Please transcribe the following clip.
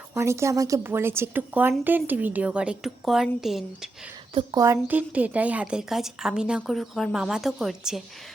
অনেকে আমাকে বলেছে একটু কন্টেন্ট ভিডিও করে, একটু কন্টেন্ট। তো কন্টেন্ট এটাই হাতের কাজ, আমি না করুক আমার মামা তো করছে।